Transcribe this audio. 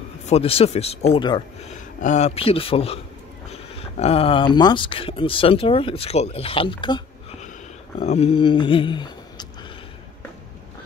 For the Sufis order. Beautiful mosque and center. It's called El Khanqah.